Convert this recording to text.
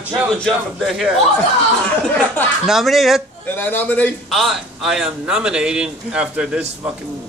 You can jump from there here. Nominated. And I nominate. I am nominating after this fucking.